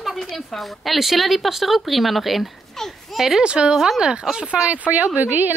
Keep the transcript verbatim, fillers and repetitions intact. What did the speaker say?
Makkelijk invouwen. En Lucilla die past er ook prima nog in. Hey, dit is wel heel handig. Als vervanging voor jouw buggy.